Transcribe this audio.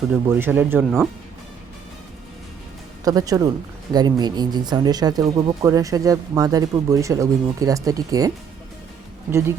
সুদূর বরিশালের জন্য। তবে চলুন গাড়ির মেইন ইঞ্জিন সাউন্ডের সাথে উপভোগ করে আসা যাক মাদারীপুর বরিশাল অভিমুখী রাস্তাটিকে। যদি।